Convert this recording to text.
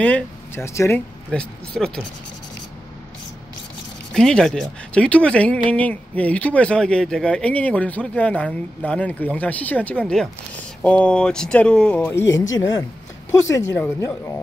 자, 스티어링, 스로틀 굉장히 잘 돼요. 자, 유튜브에서 앵앵앵, 예, 유튜브에서 이게 제가 앵앵앵 거리는 소리가 나는 그 영상 실시간 찍었는데요. 진짜로 이 엔진은 포스 엔진이라거든요.